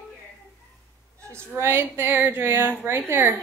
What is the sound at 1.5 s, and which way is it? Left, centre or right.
A woman's voice, right.